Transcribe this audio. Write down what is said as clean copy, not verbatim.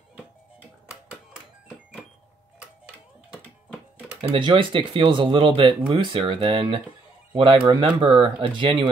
And the joystick feels a little bit looser than what I remember a genuine